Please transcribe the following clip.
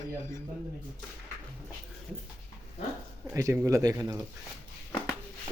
আইটেমগুলো দেখানো হোক।